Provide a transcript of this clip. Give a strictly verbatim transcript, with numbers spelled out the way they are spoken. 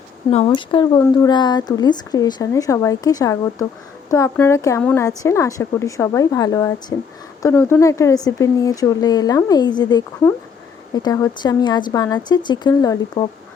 নমস্কার বন্ধুরা, তুলিস ক্রিয়েশনে সবাইকে স্বাগত। তো আপনারা কেমন আছেন? আশা করি সবাই ভালো আছেন। তো নতুন একটা রেসিপি নিয়ে চলে এলাম। এই যে দেখুন, এটা হচ্ছে আমি আজ বানাচ্ছি চিকেন ললিপপ।